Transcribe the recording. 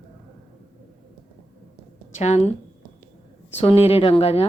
छान सोनेरी रंगाला.